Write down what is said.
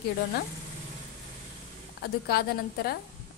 ಇಡೋಣ. ಅದು ಕಾದ ನಂತರ.